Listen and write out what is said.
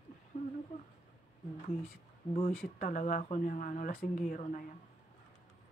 Ano ba? Buisit, buisit talaga ako ng ano, lasinggero na yan.